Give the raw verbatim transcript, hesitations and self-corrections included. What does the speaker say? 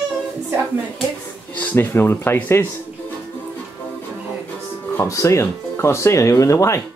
Sit up a minute, kids. Sniffing all the places. Can't see them. Can't see them, you're in the way.